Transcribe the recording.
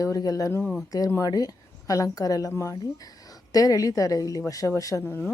ದೇವರಿಗೆಲ್ಲನೂ ತೇರು ಮಾಡಿ ಅಲಂಕಾರ ಎಲ್ಲ ಮಾಡಿ ತೇರು ಎಳೀತಾರೆ ಇಲ್ಲಿ ವರ್ಷ ವರ್ಷನೂ.